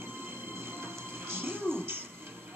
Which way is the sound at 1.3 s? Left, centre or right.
Right.